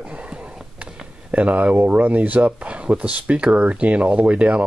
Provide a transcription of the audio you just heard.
And I will run these up with the speaker again all the way down.